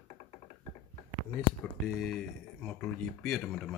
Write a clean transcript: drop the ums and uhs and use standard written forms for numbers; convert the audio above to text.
Ini seperti MotoGP ya teman-teman.